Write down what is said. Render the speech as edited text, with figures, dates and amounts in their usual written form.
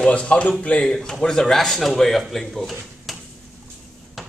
Was how to play, what is the rational way of playing poker?